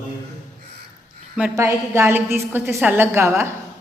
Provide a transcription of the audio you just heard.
మరి పైకి గాలికి తీసుకొస్తే చల్లగా కావా?